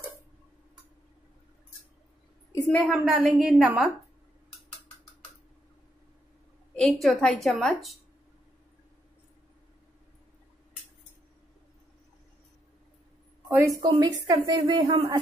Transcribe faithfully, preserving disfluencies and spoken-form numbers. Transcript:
इसमें हम डालेंगे नमक एक चौथाई चम्मच और इसको मिक्स करते हुए हम।